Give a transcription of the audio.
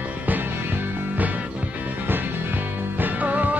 Oh.